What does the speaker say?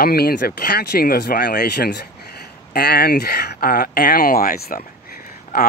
Means of catching those violations and analyze them.